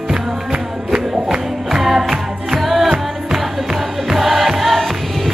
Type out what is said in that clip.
What good thing have I done? It's nothing but the blood of Jesus.